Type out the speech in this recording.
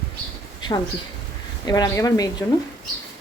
শান্তি। এবার আমি আবার মেয়ের জন্য।